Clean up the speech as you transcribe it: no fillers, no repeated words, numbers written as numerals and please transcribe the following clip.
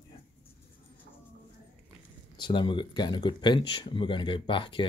So then we're getting a good pinch and we're going to go back